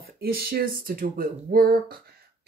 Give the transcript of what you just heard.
Issues to do with work.